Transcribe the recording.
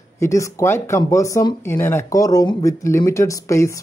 It is quite cumbersome in an echo room with limited space.